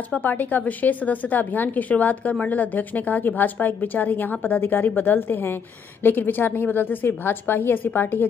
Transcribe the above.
Bhajpa party का विशेष सदस्यता अभियान की शुरुआत कर मंडल अध्यक्ष ने कहा कि भाजपा एक विचार है, यहाँ पदाधिकारी बदलते हैं लेकिन विचार नहीं बदलते। सिर्फ भाजपा ही ऐसी पार्टी है।